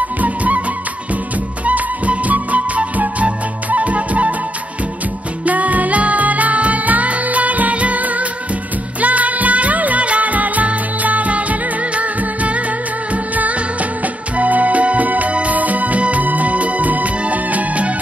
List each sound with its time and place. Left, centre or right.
0.2 s music: right
1.7 s music: right
5.4 s music: right